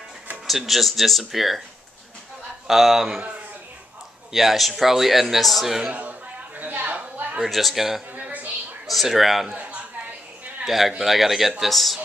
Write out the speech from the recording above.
To just disappear. Yeah, I should probably end this soon. We're just gonna sit around, gag, but I gotta get this.